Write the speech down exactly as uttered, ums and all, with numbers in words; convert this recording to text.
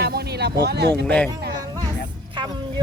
หกโมงแรง คำ